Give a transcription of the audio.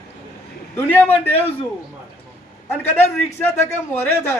દુનિયામાં દેવ છું અને કદાચ રિક્ષા થકે મોરે થાય.